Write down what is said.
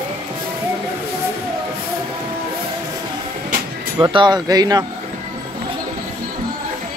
बता गई ना।